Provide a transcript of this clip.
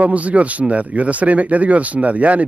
Görsünler, yöresel yemekleri görsünler. Yani.